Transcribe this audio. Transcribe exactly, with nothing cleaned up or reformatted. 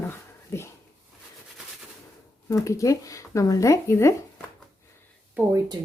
ദേ നോക്കിക്കേ, നമ്മളുടെ ഇത് പോയിട്ടുണ്ട്.